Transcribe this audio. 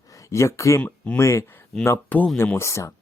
яким ми наповнимося.